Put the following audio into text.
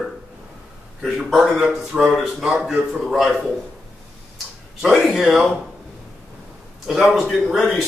Because you're burning up the throat, it's not good for the rifle. So anyhow, as I was getting ready,